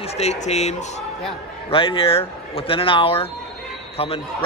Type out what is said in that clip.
State teams. Yeah. Right here within an hour, coming.